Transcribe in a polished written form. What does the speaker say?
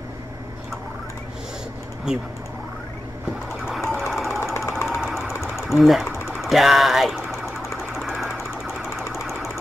You. Nah. Die.